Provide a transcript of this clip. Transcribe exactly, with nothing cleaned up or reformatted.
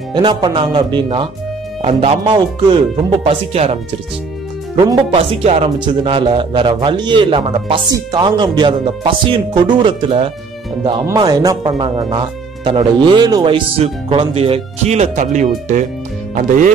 என்ன பண்ணாங்க அப்படின்னா, அந்த அம்மாவுக்கு ரொம்ப பசிக்க ஆரம்பிச்சிருச்சு. ரொம்ப பசிக்க ஆரம்பிச்சதுனால வேற வழியே இல்லாம அந்த பசி தாங்க முடியாத அந்த பசியின் கொடூரத்துல அந்த அம்மா என்ன பண்ணாங்கன்னா, தன்னோட ஏழு வயசு குழந்தைய கீழே தள்ளி விட்டு அந்த ஏழு